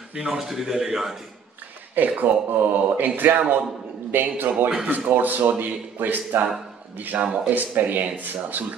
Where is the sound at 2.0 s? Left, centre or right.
Right.